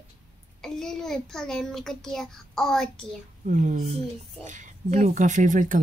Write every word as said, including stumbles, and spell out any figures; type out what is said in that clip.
Lilo phalem ka tia o tia. Mm. Blue ka favorite color.